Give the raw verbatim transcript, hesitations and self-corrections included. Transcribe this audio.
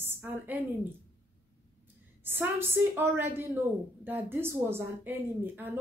An enemy. Samson already know that this was an enemy and.